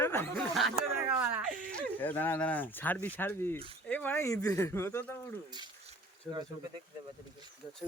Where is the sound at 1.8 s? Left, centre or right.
Centre.